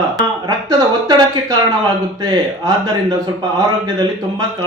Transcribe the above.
ರಕ್ತದ ಒತ್ತಡಕ್ಕೆ ಕಾರಣವಾಗುತ್ತೆ. ಆದ್ದರಿಂದ ಸ್ವಲ್ಪ ಆರೋಗ್ಯದಲ್ಲಿ ತುಂಬಾ.